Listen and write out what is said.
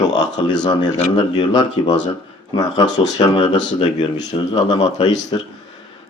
Çok akıllı zannedenler diyorlar ki bazen, muhakkak sosyal medyada siz de görmüşsünüzdür. Adam ateisttir.